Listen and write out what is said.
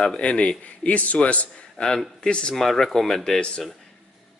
Have any issues, and this is my recommendation.